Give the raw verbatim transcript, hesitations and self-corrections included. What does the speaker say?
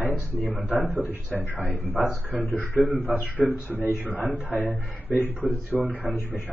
Eins nehmen und dann für dich zu entscheiden, was könnte stimmen, was stimmt zu welchem Anteil, welche Position kann ich mich